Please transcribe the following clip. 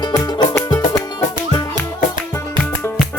(no speech)